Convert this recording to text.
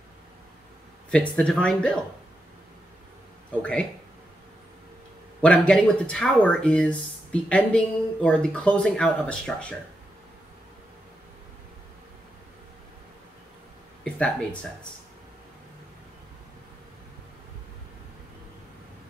Fits the divine bill. Okay. What I'm getting with the Tower is the ending or the closing out of a structure. If that made sense.